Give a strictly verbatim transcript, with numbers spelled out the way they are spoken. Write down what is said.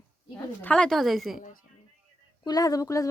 থালাইতে হাজাইছে, কুলা হাজাবো কুলা।